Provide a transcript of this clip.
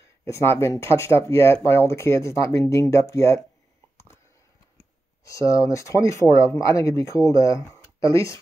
It's not been touched up yet by all the kids. It's not been dinged up yet. So, and there's 24 of them. I think it'd be cool to at least